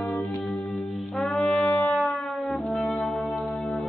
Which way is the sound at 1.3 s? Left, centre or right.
Centre.